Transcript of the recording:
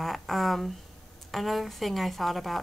Another thing I thought about.